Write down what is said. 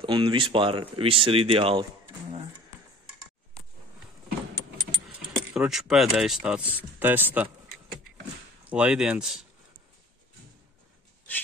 Un vispār viss ir ideāli. Kroči, pēdējais tāds testa laidiens.